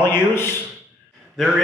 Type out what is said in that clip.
Use. There